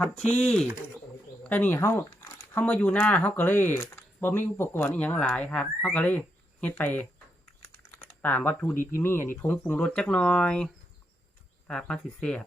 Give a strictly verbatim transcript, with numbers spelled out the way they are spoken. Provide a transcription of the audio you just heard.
ผักชี แต่นี่เฮาเฮามาอยู่หน้าเฮาก็เลยบ่มีอุปกรณ์อีหยังหลายครับเฮาก็เลยเฮ็ดไป ตามวัตถุดิบที่มีอันนี้ผงปรุงรสจักหน่อย ครับมันสิแซ่บ